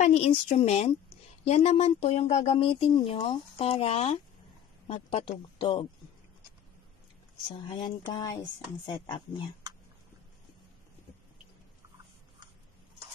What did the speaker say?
Instrument, yan naman po yung gagamitin nyo para magpatugtog. So, ayan guys, ang setup niya.